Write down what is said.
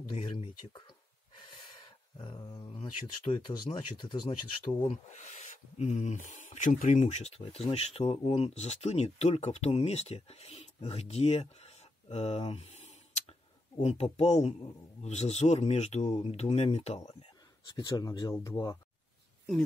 Герметик. Значит, что это значит? Это значит, что он... В чем преимущество? Это значит, что он застынет только в том месте, где он попал в зазор между двумя металлами. Специально взял два.